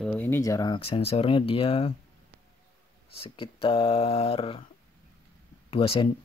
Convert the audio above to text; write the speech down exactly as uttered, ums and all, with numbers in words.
Ini jarak sensornya dia sekitar dua